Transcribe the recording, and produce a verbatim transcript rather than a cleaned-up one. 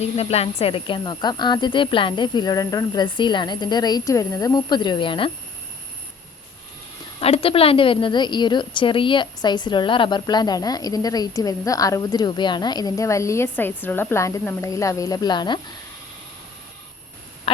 ഇരിക്കുന്ന പ്ലാന്റ്സ് ഏതൊക്കെയാണെന്ന് നോക്കാം. ആദ്യത്തെ പ്ലാന്റ് ഫിലോഡെൻഡ്രോൺ ബ്രസീലാണ്. ഇതിന്റെ റേറ്റ് വരുന്നത് മുപ്പത് രൂപയാണ്. അടുത്ത പ്ലാന്റ് വരുന്നത് ഈ ഒരു ചെറിയ സൈസിലുള്ള റബ്ബർ പ്ലാന്റ് ആണ്. ഇതിന്റെ റേറ്റ് വരുന്നത് അറുപത് രൂപയാണ്. ഇതിന്റെ വലിയ സൈസിലുള്ള പ്ലാന്റ് നമ്മുടെ കയ്യിൽ അവൈലബിൾ ആണ്.